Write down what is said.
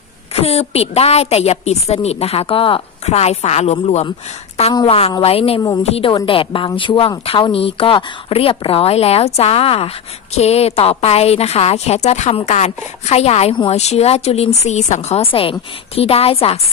คือปิดได้แต่อย่าปิดสนิทนะคะ ก็คลายฝาหลวมๆ ตั้งวางไว้ในมุมที่โดนแดดบางช่วง เท่านี้ก็เรียบร้อยแล้วจ้าโอเคต่อไปนะคะ แคทจะทำการขยายหัวเชื้อจุลินทรีย์สังเคราะห์แสงที่ได้จาก